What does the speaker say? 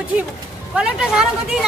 Collector ସାରଙ୍କ।